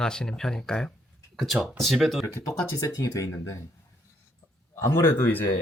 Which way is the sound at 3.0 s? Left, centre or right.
Left.